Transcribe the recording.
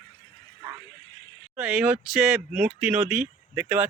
এই হচ্ছে মূর্তি নদী, দেখতে পাচ্ছ।